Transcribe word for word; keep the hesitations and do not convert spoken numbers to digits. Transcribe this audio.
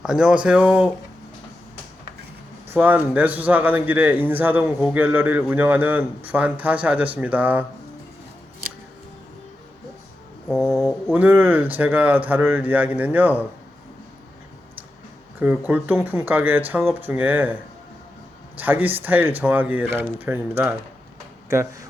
안녕하세요. 부안 내소사 가는 길에 인사동 고갤러리를 운영하는 부안 타샤 아저씨입니다. 어, 오늘 제가 다룰 이야기는요, 그 골동품 가게 창업 중에 자기 스타일 정하기라는 표현입니다. 그러니까